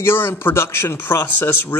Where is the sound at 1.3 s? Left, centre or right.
Left.